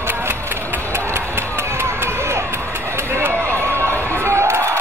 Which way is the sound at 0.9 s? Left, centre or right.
Right.